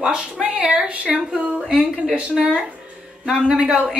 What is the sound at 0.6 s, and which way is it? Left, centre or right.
A woman's voice, right.